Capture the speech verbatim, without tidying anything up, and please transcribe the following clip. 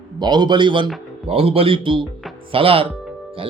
Baahubali one, Baahubali two, Salaar.